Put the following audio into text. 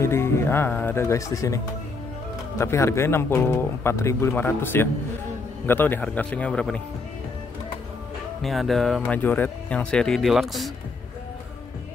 Jadi ada guys di sini. Tapi harganya 64.500 ya. Nggak tahu deh harga aslinya berapa nih. Ini ada Majorette yang seri deluxe.